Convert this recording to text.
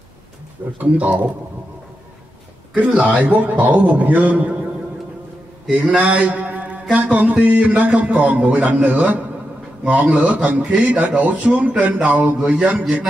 Cúng tổ. Kính lại quốc tổ Hùng Vương. Hiện nay các con tim đã không còn nguội lạnh nữa. Ngọn lửa thần khí đã đổ xuống trên đầu người dân Việt Nam.